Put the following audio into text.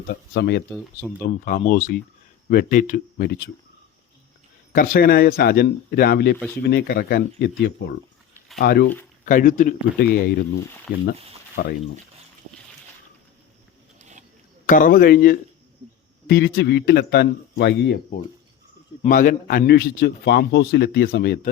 സമയത്ത് സ്വന്തം ഫാം ഹൗസിൽ വെട്ടേറ്റ് മരിച്ചു. കർഷകനായ സാജൻ രാവിലെ പശുവിനെ കറക്കാൻ എത്തിയപ്പോൾ ആരോ കഴുത്തിന് വെട്ടുകയായിരുന്നു എന്ന് പറയുന്നു. കറവ കഴിഞ്ഞ് തിരിച്ച് വീട്ടിലെത്താൻ വൈകിയപ്പോൾ മകൻ അന്വേഷിച്ച് ഫാം ഹൗസിലെത്തിയ സമയത്ത്.